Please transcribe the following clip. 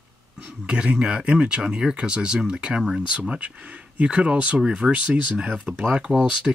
Getting an image on here because I zoomed the camera in so much. You could also reverse these and have the black wall stick.